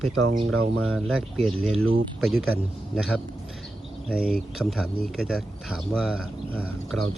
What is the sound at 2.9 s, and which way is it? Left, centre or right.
Speech, centre.